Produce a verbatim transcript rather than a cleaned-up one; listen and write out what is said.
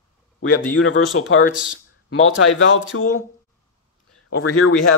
We have the Universal Parts multi-valve tool. Over here we have